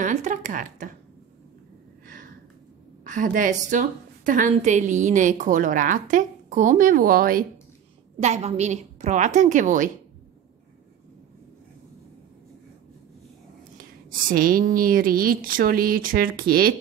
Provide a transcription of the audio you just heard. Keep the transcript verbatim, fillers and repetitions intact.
Un'altra carta. Adesso tante linee colorate come vuoi. Dai bambini, provate anche voi. Segni, riccioli, cerchietti.